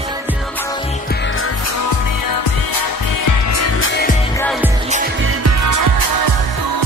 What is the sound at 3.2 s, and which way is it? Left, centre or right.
Music, left.